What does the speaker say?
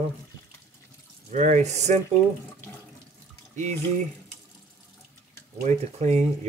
Very simple, easy way to clean